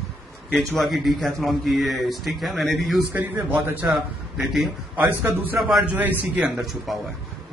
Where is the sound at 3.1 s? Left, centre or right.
Right.